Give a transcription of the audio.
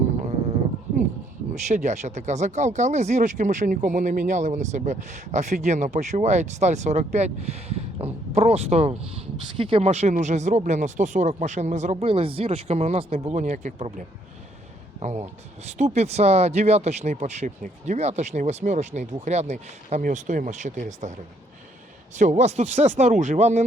Ну, щадяща така закалка, але зірочки ми ще нікому не міняли, вони себе офігенно почувають. Сталь 45. Просто скільки машин вже зроблено, 140 машин ми зробили, з зірочками у нас не було ніяких проблем. От. Ступица, девяточный подшипник. Девяточный, восьмерочный, двухрядный, там його стоимость 400 гривень. Все, у вас тут все снаружи, вам не